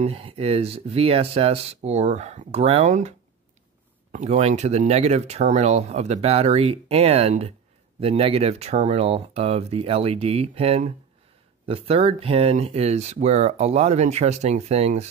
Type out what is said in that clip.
Is VSS or ground, going to the negative terminal of the battery and the negative terminal of the LED pin. The third pin is where a lot of interesting things